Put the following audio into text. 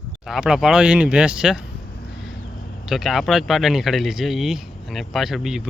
આપણા પાડોશીની ભેંસ છે, તો કે આપણા જ પાડાની ખડેલી છે એ, અને પાછળ બીજી.